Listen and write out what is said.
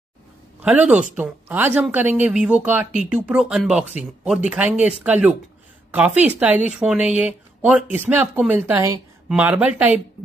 Hello दोस्तों, आज हम करेंगे वीवो का T2 Pro unboxing और दिखाएंगे इसका लुक। काफ़ी स्टाइलिश फ़ोन है ये और इसमें आपको मिलता है मार्बल टाइप।